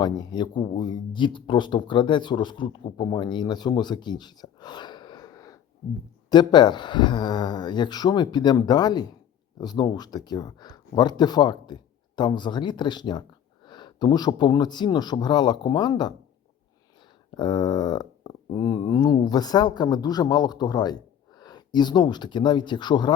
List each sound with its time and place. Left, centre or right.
0.0 s speech: centre
17.3 s speech: centre